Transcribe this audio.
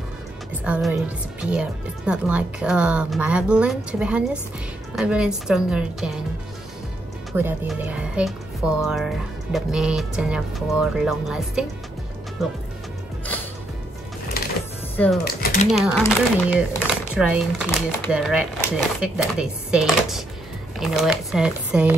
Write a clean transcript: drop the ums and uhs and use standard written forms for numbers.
It's already disappeared. It's not like Maybelline, to be honest. Maybelline is stronger than Huda Beauty, I think, for the matte and for long lasting. Look. So now I'm gonna trying to use the red lipstick that they said in the website say.